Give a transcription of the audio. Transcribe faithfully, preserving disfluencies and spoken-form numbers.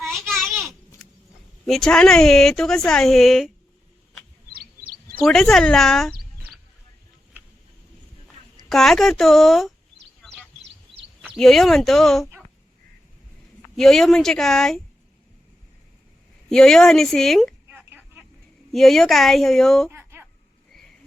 मी छान आहे, तू कसा आहे? कुठे चालला? काय करतो? यो यो म्हणतो. यो यो म्हणजे काय? यो यो हनी सिंग. यो यो काय? यो यो.